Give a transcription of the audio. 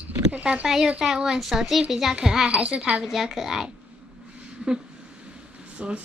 爸爸又在问手机比较可爱还是他比较可爱？手。